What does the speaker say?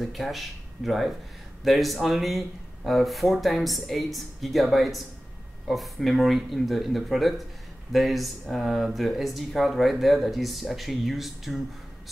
The cache drive. There is only 4 times 8 gigabytes of memory in the product. There is the SD card right there that is actually used to